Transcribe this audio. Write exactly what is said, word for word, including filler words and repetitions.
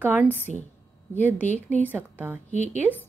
Can't see, यह देख नहीं सकता। He is.